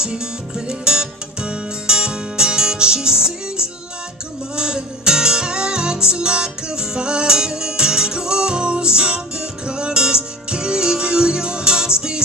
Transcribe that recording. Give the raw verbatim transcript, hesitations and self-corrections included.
Secret. She sings like a mother, acts like a father, goes on the covers, give you your heart's desire.